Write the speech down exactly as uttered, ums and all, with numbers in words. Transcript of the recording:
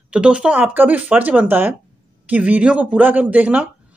तो दोस्तों आपका भी फ़र्ज बनता है कि वीडियो को पूरा कर देखना।